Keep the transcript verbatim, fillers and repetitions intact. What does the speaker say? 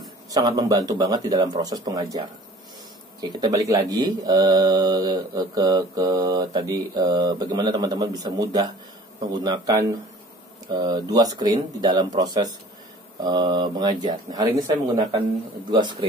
Sangat membantu banget di dalam proses pengajar. Oke, kita balik lagi eh, ke ke tadi eh, bagaimana teman-teman bisa mudah menggunakan eh, dua screen di dalam proses eh, mengajar. Nah, hari ini saya menggunakan dua screen.